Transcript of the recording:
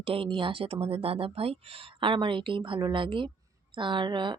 এটাই নিয়ে আসে তোমাদের দাদা ভাই, আর আমার এটাই ভালো লাগে। আর।